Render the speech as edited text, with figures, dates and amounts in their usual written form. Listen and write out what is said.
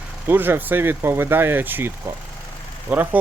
Тут же все відповідає чітко.